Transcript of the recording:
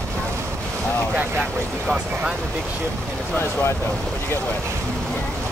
Back that way because behind the big ship and It's a nice ride though, but you get wet.